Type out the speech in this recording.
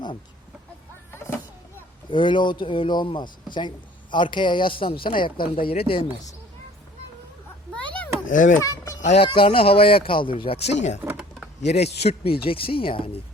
Ki. Öyle olmaz. Sen arkaya yaslanırsan ayakların da yere değmez. Böyle mi? Evet. Ayaklarını havaya kaldıracaksın ya. Yere sürtmeyeceksin ya hani.